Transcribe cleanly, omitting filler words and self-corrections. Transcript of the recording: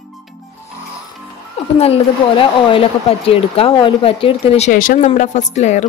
അപ്പോൾ നല്ലതുപോലെ ഓയിലൊക്കെ പറ്റിയെടുക്കാം. ഓയിൽ പറ്റിയെടുത്തതിന് ശേഷം നമ്മുടെ ഫസ്റ്റ് ലെയർ